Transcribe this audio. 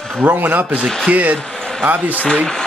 Growing up as a kid, obviously.